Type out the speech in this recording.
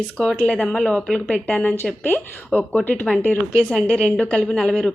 తీసుకోవట్లేదమ్మా, లోపలికి పెట్టానని చెప్పి. ఒక్కోటి 20 రూపీస్ అండి, రెండు కలిపి 40.